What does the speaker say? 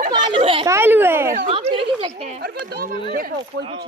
कालू है। आप देख ही सकते हैं। देखो कोई कुछ।